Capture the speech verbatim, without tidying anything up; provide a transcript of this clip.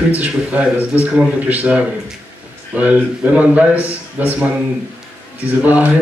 Fühlt sich befreit, also das kann man wirklich sagen. Weil wenn man weiß, dass man diese Wahrheit